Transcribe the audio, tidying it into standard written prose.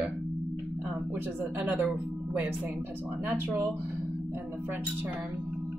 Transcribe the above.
Which is another way of saying pétillant natural, and the French term.